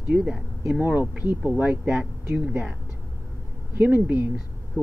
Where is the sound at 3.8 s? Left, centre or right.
Right.